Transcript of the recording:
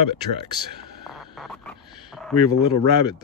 Rabbit tracks. We have a little rabbit.